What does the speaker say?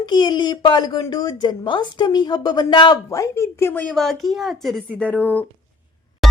ಸಂಖ್ಯೆಯಲ್ಲಿ ಪಾಲ್ಗೊಂಡು ಜನ್ಮಾಷ್ಟಮಿ ಹಬ್ಬವನ್ನ ವೈವಿಧ್ಯಮಯವಾಗಿ ಆಚರಿಸಿದರು.